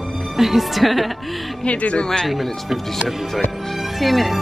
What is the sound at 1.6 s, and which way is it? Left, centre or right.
Speech, left.